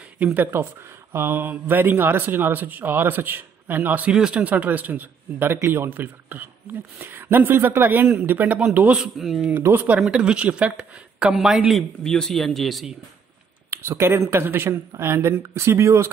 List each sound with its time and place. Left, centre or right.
0.2 s a man's voice: centre
1.1 s a man's voice: right
9.0 s speech: centre
9.6 s a man's voice: right
9.9 s speech: centre
11.7 s speech: centre
13.7 s speech: right